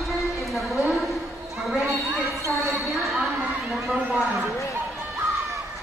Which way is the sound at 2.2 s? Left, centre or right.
Right.